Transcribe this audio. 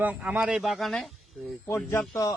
এবং আমার এই বাগানে পর্যাপ্ত।